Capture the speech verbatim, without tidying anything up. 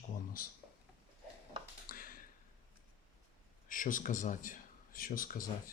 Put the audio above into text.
Конус. Що сказати? Що сказати?